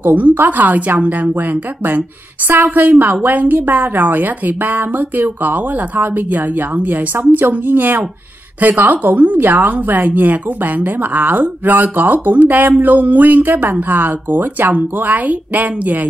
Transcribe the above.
Cũng có thờ chồng đàng hoàng các bạn. Sau khi mà quen với ba rồi á, thì ba mới kêu cổ là thôi bây giờ dọn về sống chung với nhau. Thì cổ cũng dọn về nhà của bạn để mà ở. Rồi cổ cũng đem luôn nguyên cái bàn thờ của chồng cô ấy đem về.